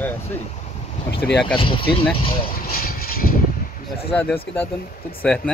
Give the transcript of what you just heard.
É, sim. Construir a casa pro filho, né? É. Graças a Deus que dá dando tudo certo, né?